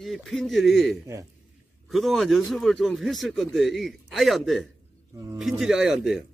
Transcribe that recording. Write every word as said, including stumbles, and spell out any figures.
이 핀질이 예. 그동안 연습을 좀 했을 건데 이게 아예 안 돼. 음. 핀질이 아예 안 돼요.